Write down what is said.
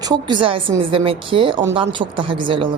Çok güzelsiniz demek ki. Ondan çok daha güzel olun.